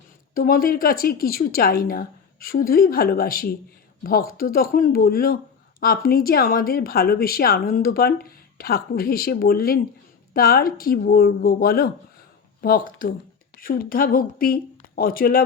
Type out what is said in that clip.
তোমাদের কাছে কিছু চাই না, শুধুই ভালোবাসি। ভক্ত তখন বলল, আপনি যে আমাদের ভালোবেসে আনন্দ পান। ঠাকুর হেসে বললেন, তার কি বলবো বলো? ভক্ত, শুদ্ধা ভক্তি, অচলা।